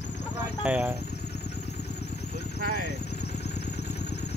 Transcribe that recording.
ហើយ ខែ។